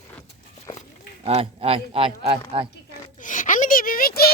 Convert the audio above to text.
আয় আয় আয় আয় আয়। আমি দিবি কি?